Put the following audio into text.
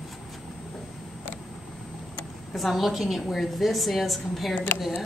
Because I'm looking at where this is compared to this.